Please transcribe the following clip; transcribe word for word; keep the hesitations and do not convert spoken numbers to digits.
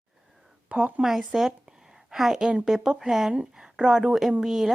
Pork Mindset High End Paper Plant รอดู เอ็ม วี และ